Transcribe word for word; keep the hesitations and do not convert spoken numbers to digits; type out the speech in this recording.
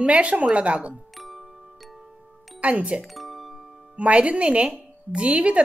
ഉന്മേഷമുള്ളതാകുന്നു. അഞ്ച്, മരുന്നിനെ ജീവിത.